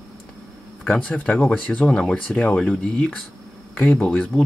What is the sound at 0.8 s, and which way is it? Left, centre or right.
Speech, centre.